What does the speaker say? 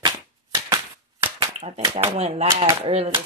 I think I went live earlier.